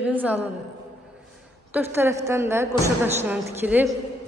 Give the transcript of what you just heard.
Evin zalıdır. Dörd tərəfdən də qoşa daşla tikilib.